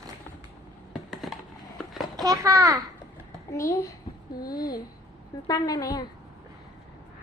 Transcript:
แค่ค่ะ อันนี้ นี่มันตั้งได้ไหมอ่ะ